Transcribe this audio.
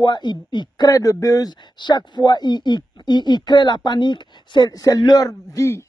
Ils créent de buzz, chaque fois ils créent la panique. C'est leur vie.